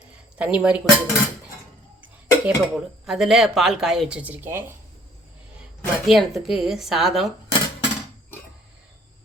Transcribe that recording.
தண்ணி மாதிரி குடிக்கிறது கேப்பக்கூழ். அதில் பால் காய வச்சு வச்சுருக்கேன். மத்தியானத்துக்கு சாதம்.